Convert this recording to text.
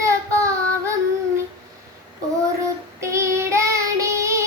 പാപം നീ പൊറുത്തിടണേ.